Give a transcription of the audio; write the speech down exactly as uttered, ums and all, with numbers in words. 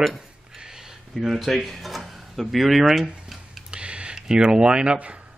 You're gonna take the beauty ring, and you're gonna line up.